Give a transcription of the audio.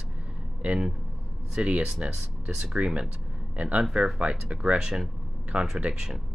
insidiousness, disagreement, an unfair fight, aggression, contradiction.